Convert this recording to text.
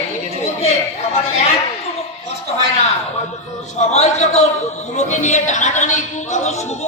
চলতে আমার একটু কষ্ট হয় না। সবাই যখন বুড়োকে নিয়ে টানাটানি, তখন শুভ।